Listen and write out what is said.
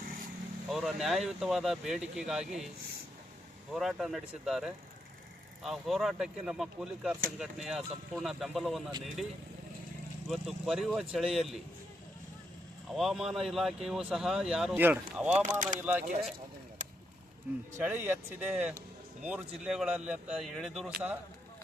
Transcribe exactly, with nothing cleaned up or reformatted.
ಅವರ ನ್ಯಾಯಯುತವಾದ ಬೇಡಿಕೆಗಾಗಿ ಹೋರಾಟ ನಡೆಸಿದ್ದಾರೆ. ಆ ಹೋರಾಟಕ್ಕೆ ನಮ್ಮ ಕೂಲಿಕಾರ ಸಂಘಟನೆಯ ಸಂಪೂರ್ಣ ಬೆಂಬಲವನ್ನು ನೀಡಿ, ಇವತ್ತು ಕೊರೆಯುವ ಚಳಿಯಲ್ಲಿ ಹವಾಮಾನ ಇಲಾಖೆಯೂ ಸಹ ಯಾರು ಹವಾಮಾನ ಇಲಾಖೆ ಚಳಿ ಹೆಚ್ಚಿದೆ ಮೂರು ಜಿಲ್ಲೆಗಳಲ್ಲಿ ಅಂತ ಹೇಳಿದರೂ ಸಹ.